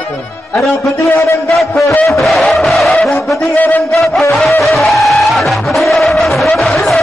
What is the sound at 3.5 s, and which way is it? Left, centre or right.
Speech, left.